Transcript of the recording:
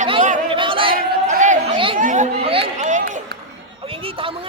เอาเลย เอาเอง เอาเอง เอาเองดิ เอาเองดิ ตามมึง